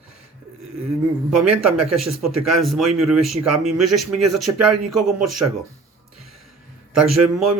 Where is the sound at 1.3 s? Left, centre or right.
Right.